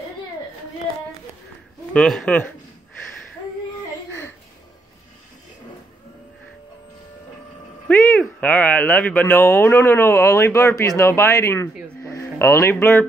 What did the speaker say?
Woo! All right, love you, but no, no, no, no. Only blurpees, no biting. He was blurping. Only blurpees.